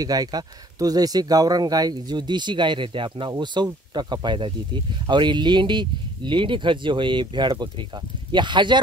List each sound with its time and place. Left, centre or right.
0.0 s speech: right